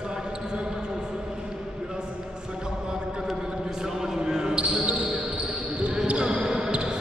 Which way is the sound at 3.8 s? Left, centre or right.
Centre.